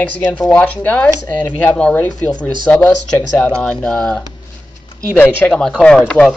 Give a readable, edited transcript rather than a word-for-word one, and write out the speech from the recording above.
Thanks again for watching, guys, and if you haven't already, feel free to sub us. Check us out on eBay. Check out my cards,